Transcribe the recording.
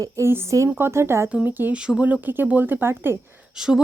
এই সেম কথাটা তুমি কি শুভলক্ষ্মীকে বলতে পারতে? শুভ।